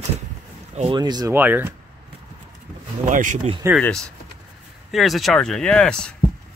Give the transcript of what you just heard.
All we need is a wire. And the wire should be, here it is. Here's the charger, yes.